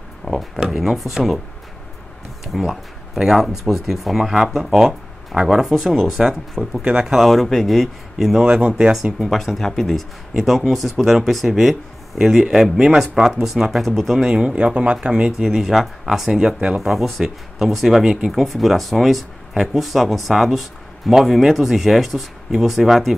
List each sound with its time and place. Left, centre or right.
0.2 s a sound: centre
0.7 s speech: centre
2.4 s speech: centre
6.8 s speech: centre
7.2 s speech: centre
8.5 s speech: centre
9.2 s speech: centre
14.2 s speech: centre
15.4 s speech: centre
16.3 s speech: centre
18.3 s speech: centre